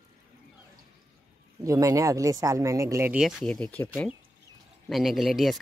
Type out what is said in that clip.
जो मैंने अगले साल मैंने ग्लेडियस, ये देखिए फ्रेंड, मैंने ग्लेडियस।